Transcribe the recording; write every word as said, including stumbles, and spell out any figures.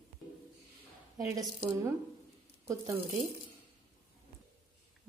ಎರಡು ಸ್ಪೂನು ಕೊತ್ತಂಬರಿ.